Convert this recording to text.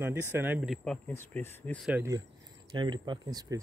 Now this side na be the parking space. This side here na be the parking space.